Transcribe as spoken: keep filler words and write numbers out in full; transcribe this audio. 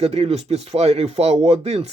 Ескадрилью Спітфайрів Фау один.